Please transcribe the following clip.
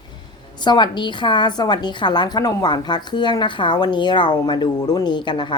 สวัสดีค่ะ สวัสดีค่ะ ร้านขนมหวานพระเครื่องนะคะ วันนี้เรามาดูรุ่นนี้กันนะคะ